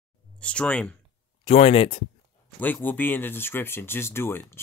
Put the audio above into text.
Stream. Join it. Link will be in the description. Just do it.